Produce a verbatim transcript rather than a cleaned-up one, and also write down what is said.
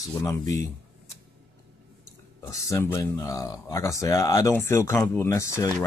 This is what I'm be assembling. Uh, like I say, I, I don't feel comfortable necessarily.